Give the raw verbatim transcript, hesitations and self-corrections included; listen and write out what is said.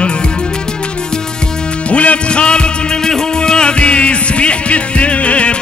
ولا تخالط من هو راضي سبيح كذاب.